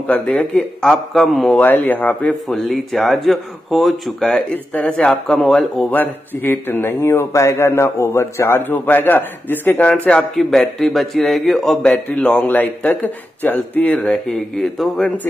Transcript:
कर देगा कि आपका मोबाइल यहाँ पे फुल्ली चार्ज हो चुका है। इस तरह से आपका mobile over heat नहीं हो पाएगा, ना ओवर चार्ज हो पाएगा, जिसके कारण से आपकी बैटरी बची रहेगी और battery long life तक चलती रहेगी। तो फ्रेंड्स,